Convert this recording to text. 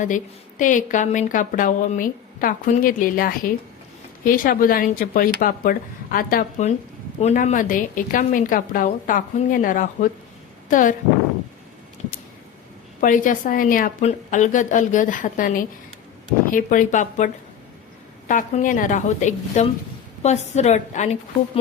ते एका मेन कापडावर मी टाकून घेतलेले आहे. हे साबुदाण्याचे पळी पापड आता आपण उन्हामध्ये एका मेन कापडावर टाकून घेणार आहोत. तर पळीच्या सहाय्याने आपण अलगद अलगद हाताने हे पळी पापड टाकून घेणार आहोत. एकदम पसरट आणि खूप.